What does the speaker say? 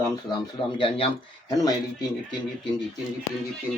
सुदाम सुदाम ज्ञान हेनुमय तीन तीन तीन तीन तीन तीन।